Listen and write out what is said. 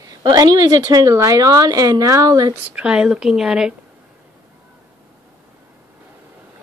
Well, anyways, I turned the light on, and now let's try looking at it.